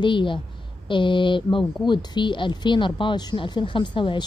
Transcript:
موجود في 2024 2025.